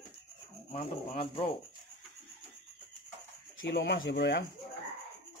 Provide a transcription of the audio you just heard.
Mantep banget bro. Cilo mas ya bro ya.